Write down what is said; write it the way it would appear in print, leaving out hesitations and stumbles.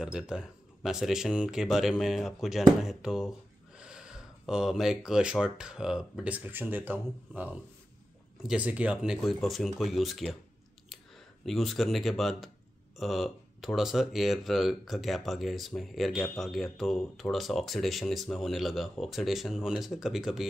कर देता है। मैसेरेशन के बारे में आपको जानना है तो मैं एक शॉर्ट डिस्क्रिप्शन देता हूँ। जैसे कि आपने कोई परफ्यूम को यूज़ किया, यूज़ करने के बाद थोड़ा सा एयर का गैप आ गया, इसमें एयर गैप आ गया तो थोड़ा सा ऑक्सीडेशन इसमें होने लगा। ऑक्सीडेशन होने से कभी कभी